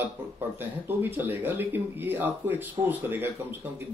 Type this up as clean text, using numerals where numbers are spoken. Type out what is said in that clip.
पढ़ते हैं तो भी चलेगा, लेकिन ये आपको एक्सपोज करेगा कम से कम कि।